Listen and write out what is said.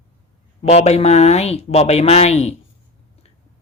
บอใบไม้ บอใบไม้